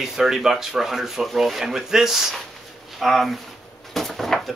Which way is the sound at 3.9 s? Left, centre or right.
Centre.